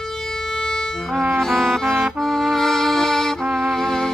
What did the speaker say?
(no speech)